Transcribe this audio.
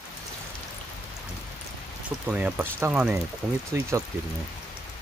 ちょっとね、やっぱ下がね、焦げついちゃってるね。